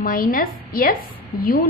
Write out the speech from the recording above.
Minus S U.